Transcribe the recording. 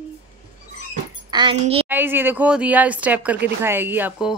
Guys ये देखो दिया स्टेप करके दिखाएगी आपको।